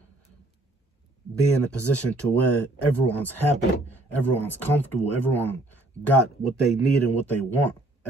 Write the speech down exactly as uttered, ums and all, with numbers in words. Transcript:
Be in a position to where everyone's happy, everyone's comfortable, everyone got what they need and what they want.